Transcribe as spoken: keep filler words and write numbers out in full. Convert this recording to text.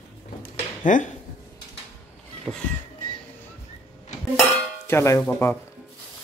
हैं? क्या लाए हो पापा आप?